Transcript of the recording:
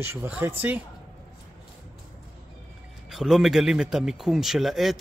6.5. אנחנו לא מגלים את המיקום של העץ.